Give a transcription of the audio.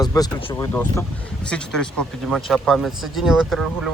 Безключовий доступ, всі чотири склопідіймача, пам'ять сидіння, електрорегулювання.